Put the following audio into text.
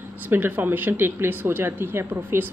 Spindle formation take place हो जाती है, प्रोफेस।